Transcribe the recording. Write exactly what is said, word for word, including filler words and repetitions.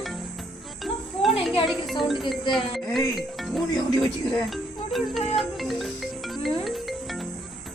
Phone எங்கே அடிக்கிற sound கேக்குது? ஏய், போன் எப்படி வச்சுக்கிற? ம்.